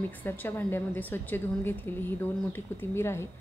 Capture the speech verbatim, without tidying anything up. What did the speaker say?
मिक्सरच्या भांड्यामध्ये स्वच्छ धुवून घेतलेली ही दोन मोठी कोथिंबीर आहे.